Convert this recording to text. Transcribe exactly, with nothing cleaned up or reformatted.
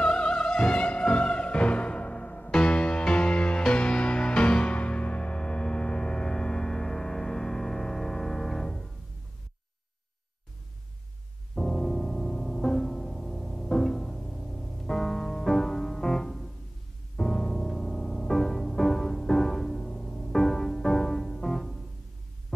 (no speech)